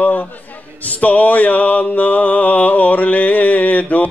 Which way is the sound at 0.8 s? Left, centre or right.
Left.